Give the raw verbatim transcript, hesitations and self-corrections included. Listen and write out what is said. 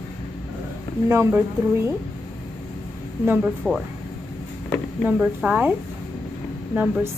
Number three, number four, number five, number